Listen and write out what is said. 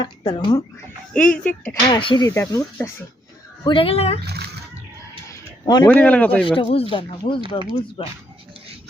Doctor. এই যে একটা খাড়া সিঁড়ি আমি উঠতেছি, ওইটা গেলে অনেক ওইটা গেলে কথা। কষ্ট, বুঝবা না, বুঝবা বুঝবা।